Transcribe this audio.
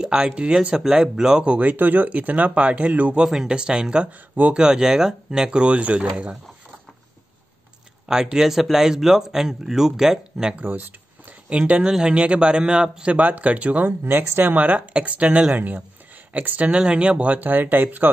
Arterial supply block हो गई तो जो इतना पार्ट है loop of intestine का वो क्या हो जाएगा, नेक्रोज्ड हो जाएगा। Arterial supply is block and loop get necrosed. Internal hernia के बारे में आपसे बात कर चुका हूँ। नेक्स्ट है हमारा external hernia. External hernia बहुत सारे टाइप्स का।